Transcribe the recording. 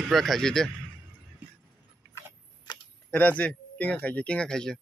Pura khaise de. Eta ase, kinka khaise, kinka khaise.